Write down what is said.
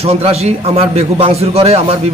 সন্ত্রাসী আমার বেকু ভাঙচুর করে, আমার।